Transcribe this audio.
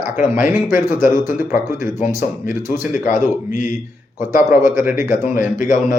అక్కడ మైనింగ్ పేరుతో జరుగుతుంది ప్రకృతి విధ్వంసం. మీరు చూసింది కాదు. మీ కొత్త ప్రభాకర్ రెడ్డి గతంలో ఎంపీగా ఉన్నారు.